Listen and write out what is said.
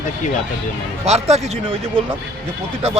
কি বার্তা দেবেন মানুষ? বার্তা কিছু নেই, ওই যে বললাম যে প্রতিটা।